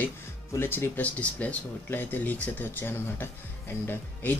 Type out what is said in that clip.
Full HD plus display. So ఇట్లా అయితే leaks అయితే వచ్చాయన్నమాట. అండ్ 8